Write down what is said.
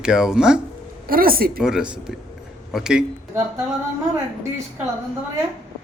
ക്കാവുന്ന recipe. ഒരു recipe. Okay. കറുത്ത കളറാണ്, റെഡിഷ് കളർ, എന്താ പറയാ?